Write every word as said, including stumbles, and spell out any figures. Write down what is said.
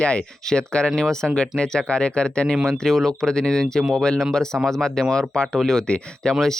आहे. शेतकऱ्यांनी व संघटनेच्या कार्यकर्त्यांनी मंत्री व लोकप्रतिनिधींचे मोबाईल नंबर समाजमाध्यमावर पाठवले होते. त्यामुळे.